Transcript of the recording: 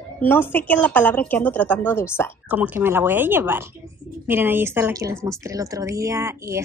No sé qué es la palabra que ando tratando de usar. Como que me la voy a llevar. Miren, ahí está la que les mostré el otro día y